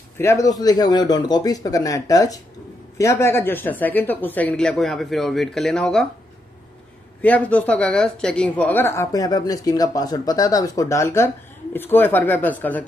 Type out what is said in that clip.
फिर यहाँ पे दोस्तों देखिए don't copy, इस पर करना है टच। फिर यहाँ पे आएगा just a second, तो कुछ सेकंड के लिए आपको यहाँ पे फिर और वेट कर लेना होगा। फिर यहाँ पे दोस्तों आपका आएगा चेकिंग फॉर, अगर आपको यहाँ पे अपने स्क्रीन का पासवर्ड पता है तो आप इसको डालकर इसको FRP bypass कर सकते।